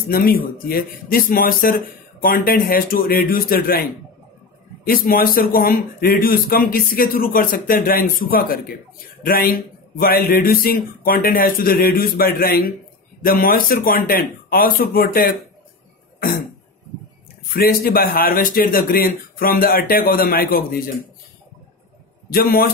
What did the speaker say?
नमी होती है। This moisture content has to reduce the drying. इस मॉइस्चर को हम रिड्यूस कम किसके थ्रू कर सकते हैं? ड्राइंग, सूखा करके। Drying while reducing content has to the reduce by drying. The moisture content also protect freshly by harvested the grain from the attack of the microorganism. जब moisture